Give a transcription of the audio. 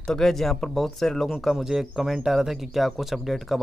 तो गाइस यहाँ पर बहुत सारे लोगों का मुझे एक कमेंट आ रहा था कि क्या कुछ अपडेट कब।